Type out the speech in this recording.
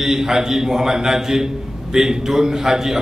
Haji Muhammad Najib bin Tun Haji.